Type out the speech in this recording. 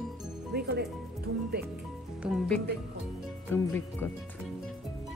We call it tumbik. Tumbik. Tumbikot.